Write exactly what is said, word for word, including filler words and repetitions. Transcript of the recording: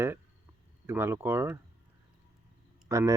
তোমালোকৰ মানে।